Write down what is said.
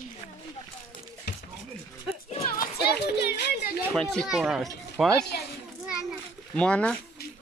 24 hours. What? Mwana?